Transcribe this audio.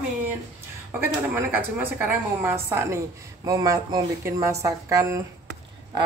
Amin. Oke teman-teman, Kak Juma sekarang mau masak nih, mau bikin masakan.